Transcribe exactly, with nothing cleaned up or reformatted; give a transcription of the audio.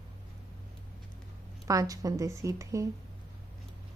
पांच फंदे सीधे।